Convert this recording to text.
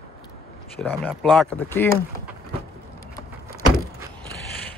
Tirar minha placa daqui.